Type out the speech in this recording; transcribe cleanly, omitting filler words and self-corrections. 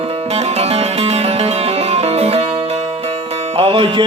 Ağa.